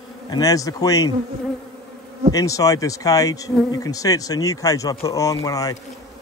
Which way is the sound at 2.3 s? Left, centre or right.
Centre.